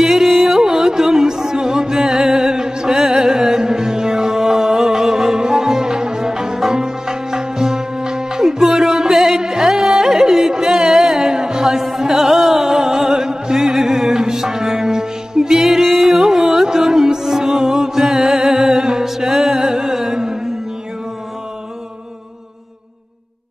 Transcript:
Bir yudum su veren yok. Gurbet elde hasta düştüm, bir yudum su veren yok.